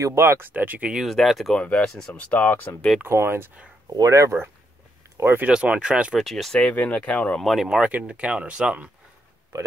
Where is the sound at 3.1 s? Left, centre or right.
Right.